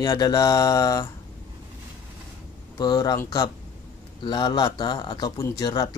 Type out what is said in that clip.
Ini adalah perangkap lalat ataupun jerat.